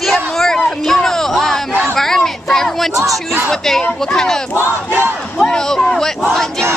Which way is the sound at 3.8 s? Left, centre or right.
Centre.